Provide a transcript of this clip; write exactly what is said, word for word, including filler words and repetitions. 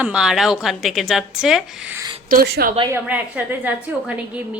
মারা ওখান থেকে যাচ্ছে। তো সবাই আমরা একসাথে যাচ্ছি, ওখানে গিয়ে।